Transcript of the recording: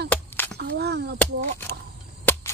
เอาว่างละโปะ